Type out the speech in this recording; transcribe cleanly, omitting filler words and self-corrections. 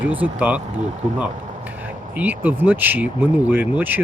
та блоку НАТО. І вночі минулої ночі.